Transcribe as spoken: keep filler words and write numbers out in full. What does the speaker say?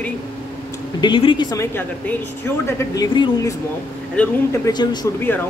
Delivery के समय क्या करते हैं, ensure that the delivery room is warm and the room temperature should be around.